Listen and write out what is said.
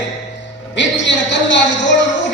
ಭಿತ್ತಿಯನ್ನು ಕಲ್ಲಾಗಿ ದ್ರೋಣನು.